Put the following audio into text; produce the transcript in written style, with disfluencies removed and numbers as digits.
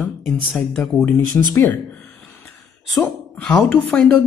Inside the coordination sphere. So how to find out